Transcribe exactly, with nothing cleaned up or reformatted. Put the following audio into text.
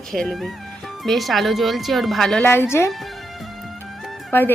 খেলবে। বেশ আলো জ্বলছে, ওর ভালো লাগছে।